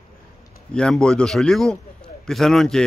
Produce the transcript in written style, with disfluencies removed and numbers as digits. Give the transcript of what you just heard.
Για να μην πω εντός ολίγου, πιθανόν και.